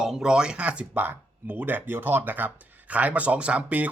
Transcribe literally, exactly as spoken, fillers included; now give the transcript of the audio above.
องร้อยห้าสิบ บาท หมูแดดเดียวทอดนะครับ ขายมา สองถึงสาม ปี